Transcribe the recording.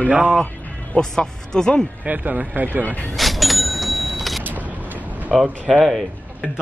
Ja, og saft og sånn. Helt enig, helt enig. Ok.